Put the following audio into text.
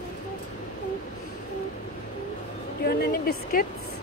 Do you want any biscuits?